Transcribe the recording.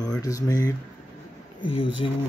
It is made using